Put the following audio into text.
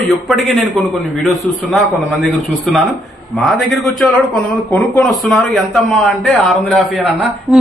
ఇప్పటికీ నేను కొన్ని కొన్ని వీడియోస్ చూస్తున్నా, కొంతమంది దగ్గర చూస్తున్నాను. మా దగ్గరికి వచ్చే వాళ్ళు కూడా కొంతమంది కొనుక్కొని వస్తున్నారు. ఎంతమ్మా అంటే 650 అని అన్న.